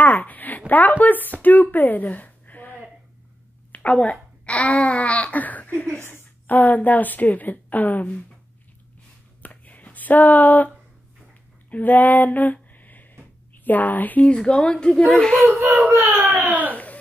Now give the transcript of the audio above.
That was stupid. What? I went, ah. That was stupid. So then, yeah, he's going to get a.